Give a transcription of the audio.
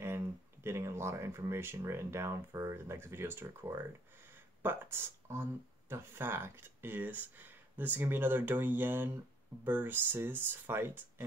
And getting a lot of information written down for the next videos to record. But on the fact is, this is gonna be another Donnie Yen versus fight.